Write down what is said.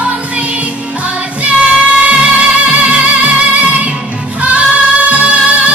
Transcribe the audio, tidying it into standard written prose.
Only a day.